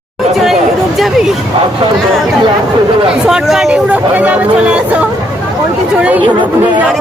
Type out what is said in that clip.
চড়ে ইউরোপ যাবি? শর্টকাট ইউরোপে যাবে, চলে আসো। ওইকে চড়ে ইউরোপ নিয়ে যাবো।